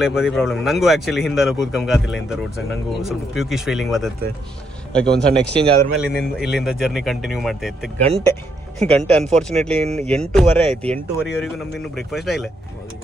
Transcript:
ಬದಿ ಪ್ರಾಬ್ಲಮ್. ನಂಗೂ ಆ್ಯಕ್ಚುಲಿ ಹಿಂದೆಲ್ಲ ಕೂತ್ಕೊಂಬಾತಿಲ್ಲ ಇಂಥ ರೋಡ್ಸ್, ನಂಗೂ ಸ್ವಲ್ಪ ಪ್ಯೂಕಿಶ್ ಫೀಲಿಂಗ್ ಬರುತ್ತೆ. ಅದಕ್ಕೆ ಒಂದು ಸಣ್ಣ ಎಕ್ಸ್ಚೇಂಜ್ ಆದ್ರ ಮೇಲೆ ಇಲ್ಲಿಂದ ಜರ್ನಿ ಕಂಟಿನ್ಯೂ ಮಾಡ್ತಾ ಇತ್ತು. ಗಂಟೆ ಗಂಟೆ ಅನ್ಫಾರ್ಚುನೇಟ್ಲಿ ಇನ್ನು 8:30 ಆಯ್ತು. 8:30ವರೆಗೂ ನಮ್ದು ಇನ್ನು ಬ್ರೇಕ್ಫಾಸ್ಟ್ ಇಲ್ಲ.